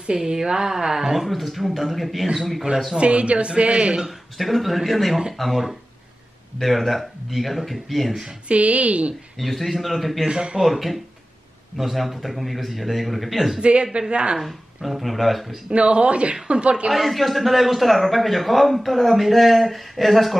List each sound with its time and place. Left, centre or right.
0.2 s a woman's voice: centre
3.0 s speech: right
4.4 s a man's voice: centre
8.5 s a woman's voice: right
9.4 s a man's voice: centre
10.2 s speech: right
10.6 s a man's voice: centre
13.6 s a woman's voice: right
14.4 s a man's voice: centre
15.7 s speech: right
16.9 s a man's voice: centre